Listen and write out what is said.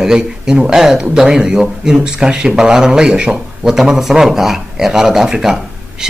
Sheegay inuu aada u danaynayo inuu iskaashi ballaaran la yeesho wadamada saboolka ah ee qaaradda Africa.